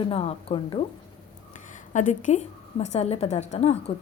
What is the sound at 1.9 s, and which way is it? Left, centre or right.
A woman's voice, left.